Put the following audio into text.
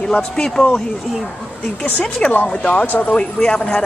He loves people. He seems to get along with dogs, although we haven't had